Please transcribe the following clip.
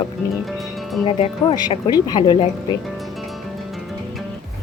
নিয়ে। তোমরা দেখো, আশা করি ভালো লাগবে।